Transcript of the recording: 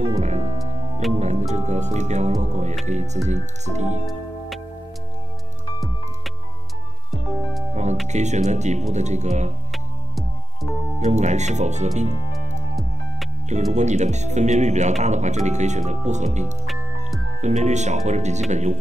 务栏的这个徽标 logo 也可以自定义。然后可以选择底部的这个任务栏是否合并。这个如果你的分辨率比较大的话，这里可以选择不合并；分辨率小或者笔记本用户。